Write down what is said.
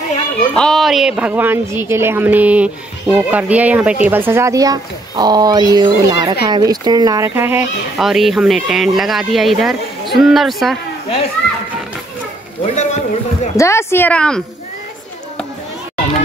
और ये भगवान जी के लिए हमने वो कर दिया, यहाँ पे टेबल सजा दिया और ये वो ला रखा है, स्टैंड ला रखा है और ये हमने टेंट लगा दिया इधर सुंदर सा। जय सिया राम।